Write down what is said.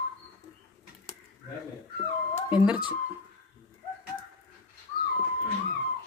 வெந்துருச்சு.